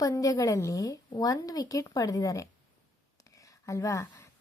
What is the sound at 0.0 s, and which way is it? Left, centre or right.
A woman's voice, left.